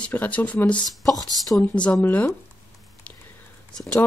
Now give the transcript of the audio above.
Inspiration für meine Sportstunden sammle. So,